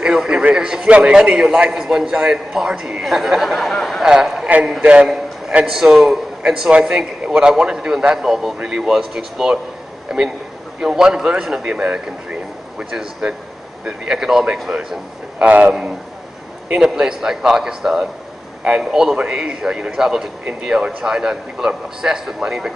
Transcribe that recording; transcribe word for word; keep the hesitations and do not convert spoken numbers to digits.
Filthy rich. If you have money, your life is one giant party. You know? uh, and, um, and so and so I think what I wanted to do in that novel really was to explore, I mean, you know, one version of the American dream, which is the, the, the economic version, um, in a place like Pakistan and all over Asia, you know, travel to India or China, and people are obsessed with money because